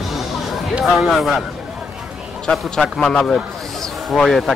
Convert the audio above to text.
Ale dobra. Chatuchak ma nawet swoje